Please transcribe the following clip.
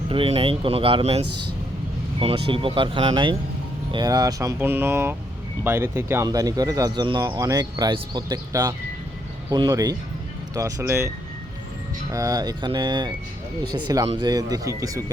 Factory নেই, কোনো garments, কোনো শিল্প কারখানা নাই। এরা সম্পূর্ণ বাইরে থেকে আমদানি করে, যার জন্য অনেক প্রাইস প্রত্যেকটা পণ্যেরই। তো আসলে এখানে এসেছিলাম যে দেখি কিছু।